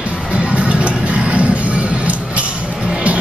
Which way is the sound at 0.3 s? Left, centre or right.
Right.